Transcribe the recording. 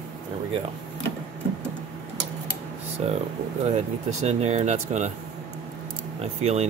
There we go. So we'll go ahead and get this in there, and that's gonna, my feeling